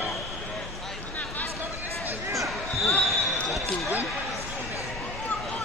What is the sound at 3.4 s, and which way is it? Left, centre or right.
Basketball bounce, centre.